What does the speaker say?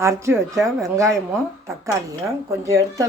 அரைச்சி வச்ச வெங்காயமும் தக்காளியும் கொஞ்சம் எடுத்து.